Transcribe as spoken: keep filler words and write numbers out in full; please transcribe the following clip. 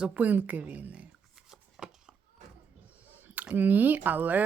Зупинки війни. Ні, але.